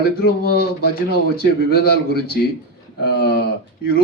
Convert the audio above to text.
వాళ్ళిద్దరు మధ్యన వచ్చే విభేదాల గురించి ఈ.